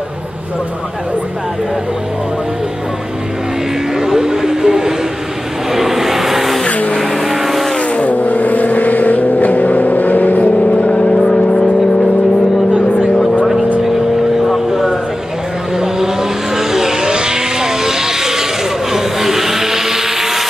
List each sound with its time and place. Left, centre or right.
4.0 s a sound: centre
5.7 s vehicle: centre
7.9 s vehicle: left
10.8 s vehicle: left
14.5 s vehicle: centre